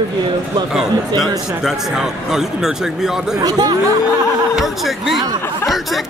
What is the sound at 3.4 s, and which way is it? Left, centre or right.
Speech, right.